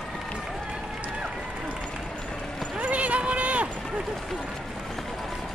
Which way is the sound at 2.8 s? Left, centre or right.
Right.